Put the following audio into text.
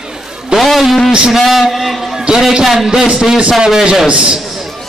Doğa yürüyüşüne gereken desteği sağlayacağız.